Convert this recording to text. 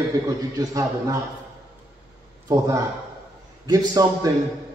Because you just have enough for that. Give something.